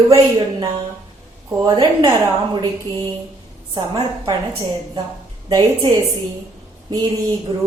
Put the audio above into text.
కొలువై ఉన్న కోదండరాముడికి సమర్పణ చేద్దాం. దయచేసి మీరు ఈ